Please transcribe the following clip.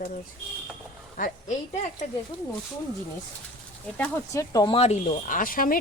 আর এইটা একটা দেখুন নতুন জিনিস, এটা হচ্ছে টমারিলো, আসামের।